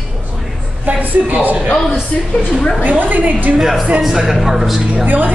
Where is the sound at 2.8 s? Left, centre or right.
Right.